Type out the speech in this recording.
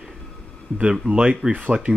The light reflecting